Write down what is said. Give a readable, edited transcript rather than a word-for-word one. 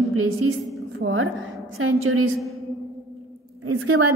Places for centuries. इसके बाद।